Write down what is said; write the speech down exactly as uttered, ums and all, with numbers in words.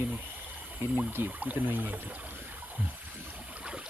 นี่เห็นอยู่กี่มันจะหน่วยใหญ่